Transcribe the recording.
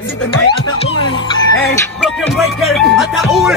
Ey, Ataúd, ey, Broken Breaker, Ataúd.